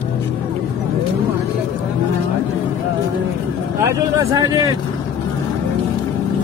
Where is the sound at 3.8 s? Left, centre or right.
Centre.